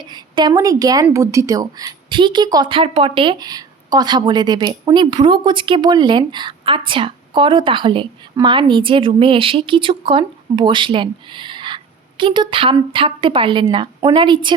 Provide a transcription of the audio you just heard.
তেমনই জ্ঞান বুদ্ধিতেও ঠিকই কথার পটে কথা বলে দেবে। উনি ভ্রু কুঁচকে বললেন, আচ্ছা করো তাহলে। মা নিজের রুমে এসে কিছুক্ষণ বসলেন, কিন্তু থাকতে পারলেন না। ওনার ইচ্ছে।